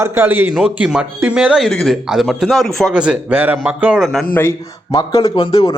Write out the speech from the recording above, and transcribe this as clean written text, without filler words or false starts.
நாற்காலியை நோக்கி மட்டுமே தான் இருக்குது. அது மட்டும்தான் அவருக்கு ஃபோக்கஸு. வேற மக்களோட நன்மை, மக்களுக்கு வந்து ஒரு